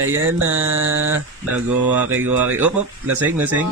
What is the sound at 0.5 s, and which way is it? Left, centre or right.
Mantra, centre.